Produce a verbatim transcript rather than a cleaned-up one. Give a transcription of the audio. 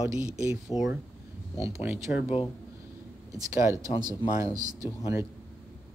Audi A four one point eight turbo. It's got tons of miles, two hundred.